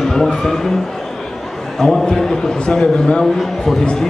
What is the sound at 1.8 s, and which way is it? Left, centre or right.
A man's voice, centre.